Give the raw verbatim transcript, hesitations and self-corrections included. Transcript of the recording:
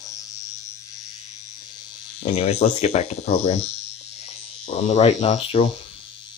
Anyways, let's get back to the program. We're on the right nostril.